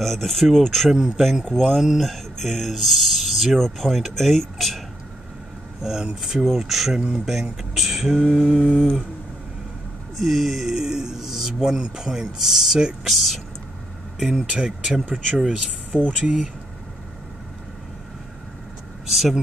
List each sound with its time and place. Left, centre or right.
0.0 s speech: centre
1.4 s speech: centre
1.8 s speech: centre
5.8 s speech: centre
10.1 s speech: centre
15.3 s speech: right
19.0 s speech: centre